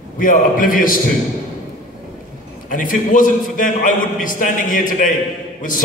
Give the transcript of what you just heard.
We are oblivious to. And if it wasn't for them, I wouldn't be standing here today with.